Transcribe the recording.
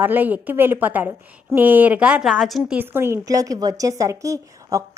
కారులో ఎక్కి వెళ్ళిపోతాడు. నేరుగా రాజుని తీసుకుని ఇంట్లోకి వచ్చేసరికి ఒక్క